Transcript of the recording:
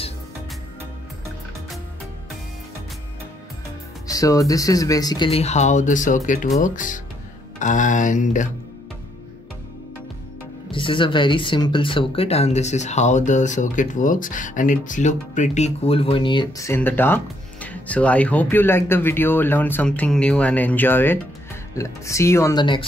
So this is basically how the circuit works, and this is a very simple circuit, and this is how the circuit works, and it's look pretty cool when it's in the dark. So I hope you like the video, learn something new and enjoy it. See you on the next.